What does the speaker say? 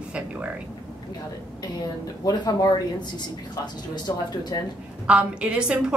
February. Got it. And what if I'm already in CCP classes? Do I still have to attend? It is important.